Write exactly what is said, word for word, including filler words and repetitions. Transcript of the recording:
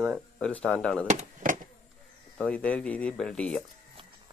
ഒരു സ്റ്റാൻഡാണിത്. അപ്പോൾ ഇതേ രീതിയിൽ വെൽഡ് ചെയ്യുക.